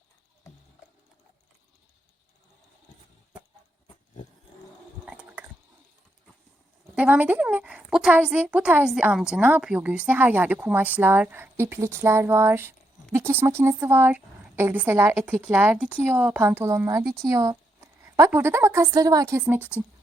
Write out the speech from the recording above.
Hadi bakalım. Devam edelim mi? Bu terzi amca ne yapıyor Gülse? Her yerde kumaşlar, iplikler var. Dikiş makinesi var. Elbiseler, etekler dikiyor, pantolonlar dikiyor. Bak burada da makasları var kesmek için.